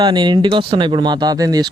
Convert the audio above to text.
నేను ఇంటికి వస్తున్నా ఇప్పుడు మా తాతయ్యని.